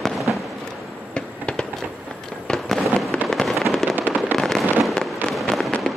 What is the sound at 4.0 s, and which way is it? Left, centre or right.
Fireworks, right.